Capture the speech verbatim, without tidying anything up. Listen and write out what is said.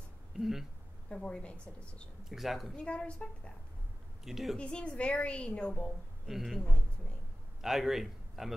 Mm-hmm. Before he makes a decision. Exactly. You gotta respect that. You do. He seems very noble and Mm-hmm. kingly to me. I agree. I'm a